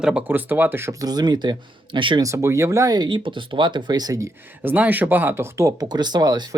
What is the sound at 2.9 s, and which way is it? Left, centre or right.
Speech, right.